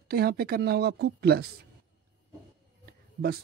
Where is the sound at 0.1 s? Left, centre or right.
Right.